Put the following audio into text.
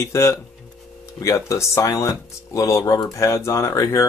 It. We got the silent little rubber pads on it right here.